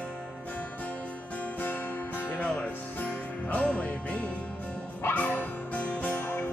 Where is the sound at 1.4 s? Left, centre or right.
Left.